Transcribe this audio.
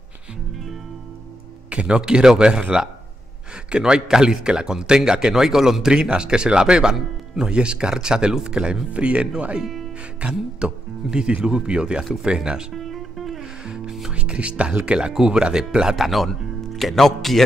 Que no quiero verla, que no hay cáliz que la contenga, que no hay golondrinas que se la beban, no hay escarcha de luz que la enfríe, no hay canto ni diluvio de azucenas, no hay cristal que la cubra de plata, no, que no quiero.